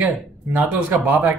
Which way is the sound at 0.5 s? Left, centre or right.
Right.